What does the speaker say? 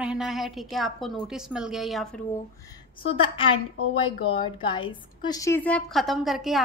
रहना है, ठीक है, आपको नोटिस मिल गया या फिर वो, so the end. Oh my god guys, कुछ चीज़ें आप ख़त्म करके।